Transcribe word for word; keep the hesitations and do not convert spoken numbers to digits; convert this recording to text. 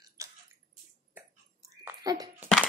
हट।